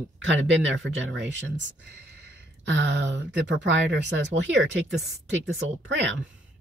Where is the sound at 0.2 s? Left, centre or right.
Right.